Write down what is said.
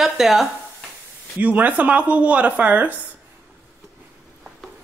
Up there. You rinse them off with water first.